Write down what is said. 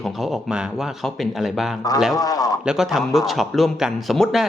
ของเขาออกมาว่าเขาเป็นอะไรบ้าง แล้วก็ทำเวิร์กช็อปร่วมกัน สมมตินะ